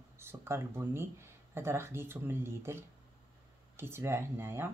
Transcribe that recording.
السكر البني هذا راه خديته من ليدل، كيتباع هنايا.